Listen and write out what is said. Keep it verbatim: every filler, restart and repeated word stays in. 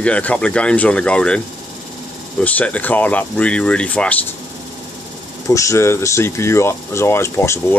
Get a couple of games on the go then. We'll set the card up really, really fast. Push the, the C P U up as high as possible.